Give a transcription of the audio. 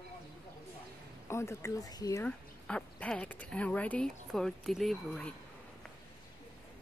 All the goods here are packed and ready for delivery.